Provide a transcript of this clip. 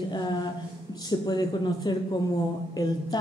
Se puede conocer como el